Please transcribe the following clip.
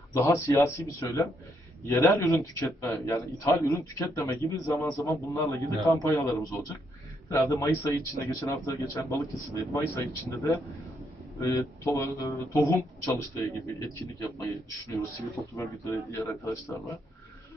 Daha siyasi bir söylem. Yerel ürün tüketme, yani ithal ürün tüketmeme gibi zaman zaman bunlarla ilgili kampanyalarımız olacak. Herhalde Mayıs ayı içinde, geçen hafta geçen Balıkesir'deydi. Mayıs ayı içinde de tohum çalıştayı gibi etkinlik yapmayı düşünüyoruz. Sivil toplum örgütleri, diğer arkadaşlarla.